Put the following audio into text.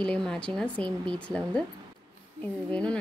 கீழே மேட்சிங்காக சேம் பீட்ஸில் வந்து இது வேணும்னு.